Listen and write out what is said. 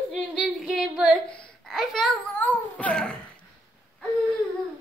In this game, but I fell over.